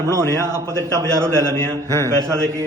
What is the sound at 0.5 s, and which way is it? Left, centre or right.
A man's voice, right.